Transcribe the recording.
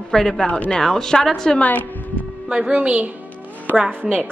Right about now. Shout out to my roomie, Graph Nick.